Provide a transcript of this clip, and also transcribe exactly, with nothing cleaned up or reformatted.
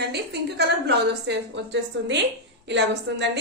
అండి. Pink colour blouse వస్తే వచ్చేస్తుంది, ఇలాగ వస్తుందండి.